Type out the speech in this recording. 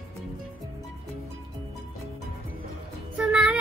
So now